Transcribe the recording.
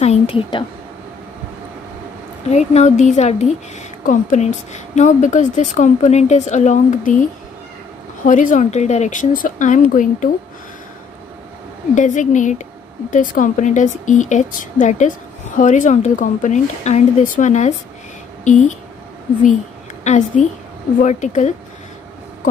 Sin theta. Right now these are the components. Now because this component is along the horizontal direction, so I am going to designate this component as EH, that is horizontal component, and this one as EV as the vertical.